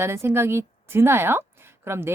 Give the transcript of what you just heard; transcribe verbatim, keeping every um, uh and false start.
생각이 드나요? 그럼.